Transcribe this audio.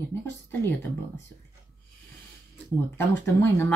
Нет, мне кажется, это лето было все-таки. Вот, потому что мы на